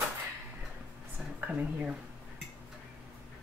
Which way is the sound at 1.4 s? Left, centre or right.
Right.